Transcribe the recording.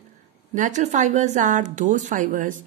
Natural fibers are those fibers